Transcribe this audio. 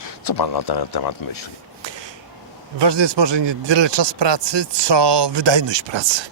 Co pan na ten temat myśli? Ważny jest może nie tyle czas pracy, co wydajność pracy.